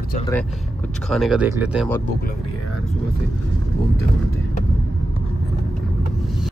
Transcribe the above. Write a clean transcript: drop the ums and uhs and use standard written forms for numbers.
चल रहे हैं, कुछ खाने का देख लेते हैं, बहुत भूख लग रही है यार सुबह से घूमते घूमते।